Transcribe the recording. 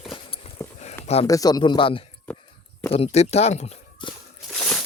ผ่านไปสนพุ่นบาน สนติดทางพุ่น